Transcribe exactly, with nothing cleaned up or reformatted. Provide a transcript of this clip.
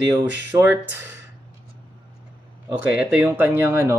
Video short. Okay, ito yung kanyang ano,